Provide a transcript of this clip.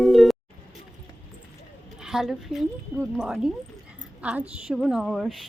Hello friend, good morning. আজ শুভ নববর্ষ।